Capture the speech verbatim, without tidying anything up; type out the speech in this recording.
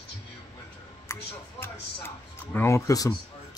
But I'm gonna put some.